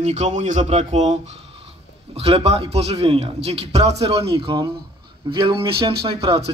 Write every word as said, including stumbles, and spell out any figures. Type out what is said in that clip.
Nikomu nie zabrakło chleba i pożywienia. Dzięki pracy rolnikom, wielumiesięcznej pracy.